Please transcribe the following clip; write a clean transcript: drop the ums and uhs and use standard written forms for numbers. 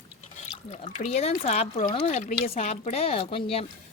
அப்படியே தான் சாப்பிடணும். அப்படியே சாப்பிட கொஞ்சம்.